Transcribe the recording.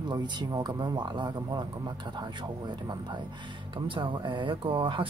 類似我咁樣畫啦，咁可能個 marker 太粗有啲問題。咁就一個黑。